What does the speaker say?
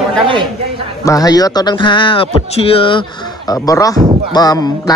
បាទហើយយើងអត់ដឹងថាពិតជាបរោះបាទ។